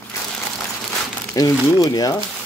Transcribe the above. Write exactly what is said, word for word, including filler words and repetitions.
And good, yeah.